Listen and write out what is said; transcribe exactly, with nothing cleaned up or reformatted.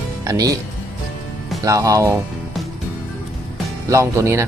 อันนี้ เราเอา ร่องตัวนี้นะ